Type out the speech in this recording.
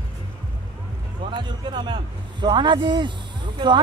सोना जी रुके ना मैम। सुहाना जी।